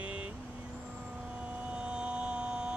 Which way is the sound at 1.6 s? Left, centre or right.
Centre.